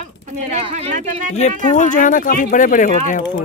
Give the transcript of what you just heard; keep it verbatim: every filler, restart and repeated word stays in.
ये फूल जो है ना काफ़ी बड़े बड़े हो गए हैं फूल।